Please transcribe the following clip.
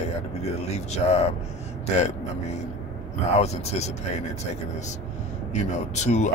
After we did a leaf job that, I mean, I was anticipating it taking us, you know, 2